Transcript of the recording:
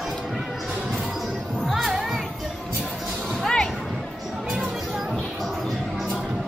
Ay!